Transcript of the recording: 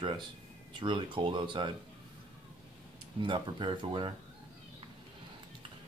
Dress. It's really cold outside. I'm not prepared for winter.